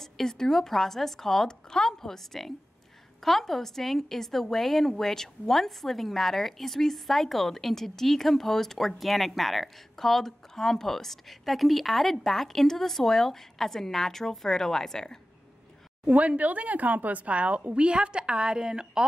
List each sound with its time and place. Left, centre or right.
0.0 s a woman's voice: centre
16.1 s speech: right; by 19.0 s centre